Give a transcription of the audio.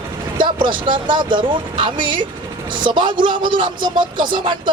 त्या प्रश्नांना धरून आम्ही सभागृहामधून आमचं मत कसं मांडता.